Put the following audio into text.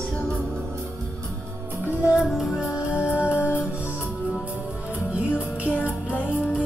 So glamorous, you can't blame me.